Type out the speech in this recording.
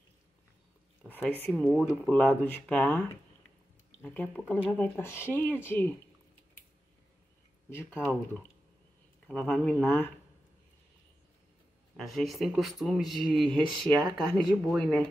Passar esse molho pro lado de cá. Daqui a pouco ela já vai estar cheia de caldo. Ela vai minar. A gente tem costume de rechear a carne de boi, né?